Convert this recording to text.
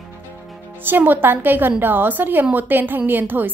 Trên một tán cây gần đó xuất hiện một tên thanh niên thổi.